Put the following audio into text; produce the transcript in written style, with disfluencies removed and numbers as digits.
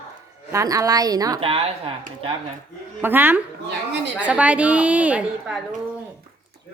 ร้านอะไรเนาะ จ้าค่ะจ้าค่ะ บักฮาม ยังไงนี่ สบายดี สบายดีป่าลุง